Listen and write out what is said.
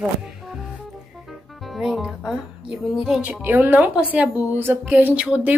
Tá vendo? Ó, que bonito. Gente, eu não passei a blusa porque a gente odeia.